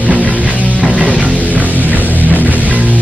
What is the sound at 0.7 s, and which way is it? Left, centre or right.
Music, left.